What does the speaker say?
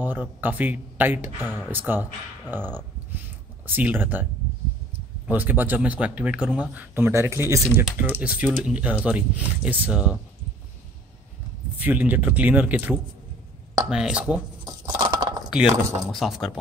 और काफ़ी टाइट इसका सील रहता है। और उसके बाद जब मैं इसको एक्टिवेट करूँगा तो मैं डायरेक्टली इस fuel injector cleaner के थ्रू मैं इसको क्लियर कर पाऊँगा, साफ़ कर पाऊँगा।